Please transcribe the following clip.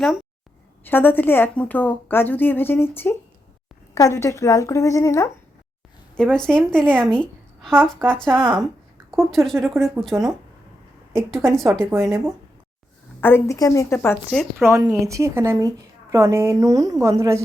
সাদা তেলে এক মুঠো কাজু দিয়ে ভেজে নিচ্ছি। কাজুটা একটু লাল করে ভেজে নিলাম। এবার সেম তেলে আমি হাফ কাঁচা আম খুব ছোটো ছোটো করে কুচোনো একটুখানি সটে করে নেব। আরেকদিকে আমি একটা পাত্রে প্রন নিয়েছি। এখানে আমি প্রনে নুন, গন্ধরাজ।